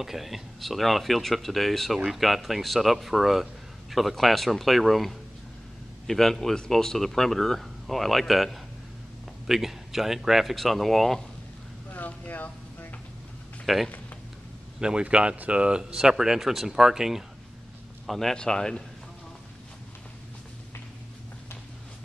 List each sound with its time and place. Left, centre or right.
0.0 s speech: centre
11.9 s a sound: left
13.7 s speech: centre
14.8 s speech: centre
18.0 s a man's voice: centre